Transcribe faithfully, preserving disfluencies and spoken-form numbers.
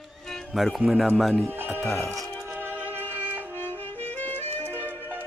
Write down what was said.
Mwari kumwe na Mani Ataha.